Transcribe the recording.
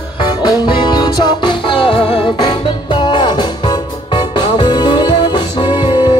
Only you talking love, remember how we knew that was here.